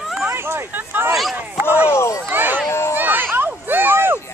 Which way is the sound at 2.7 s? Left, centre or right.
Left.